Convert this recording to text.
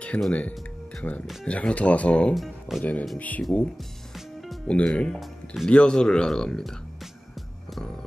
캐논의 카메라입니다. 자카르타 와서 어제는 좀 쉬고 오늘 리허설을 하러 갑니다.